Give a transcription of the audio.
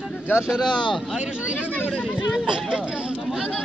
جار شرا.